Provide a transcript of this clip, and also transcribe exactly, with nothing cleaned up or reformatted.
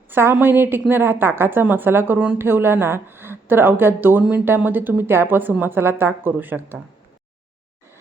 सहा महिने टिकणारा हा ताकाचा मसाला करून ठेवला ना, तर अवघ्या दोन मिनिटांमध्ये तुम्ही त्यापासून मसाला ताक करू शकता.